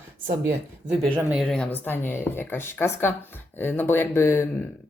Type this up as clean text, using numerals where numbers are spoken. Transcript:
Sobie wybierzemy, jeżeli nam zostanie jakaś kaska, no bo jakby.